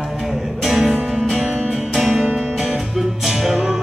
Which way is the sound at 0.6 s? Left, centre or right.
Centre.